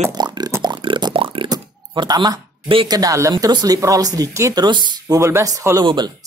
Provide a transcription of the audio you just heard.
Pertama, B ke dalam, terus lip roll sedikit, terus wobble bass, hollow wobble.